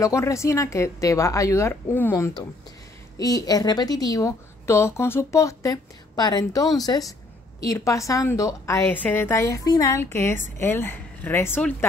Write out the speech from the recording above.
Con resina que te va a ayudar un montón. Y es repetitivo, todos con sus postes, para entonces ir pasando a ese detalle final que es el resultado.